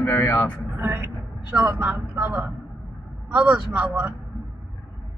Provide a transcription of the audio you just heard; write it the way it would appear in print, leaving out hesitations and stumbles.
Very often. I saw my mother's mother.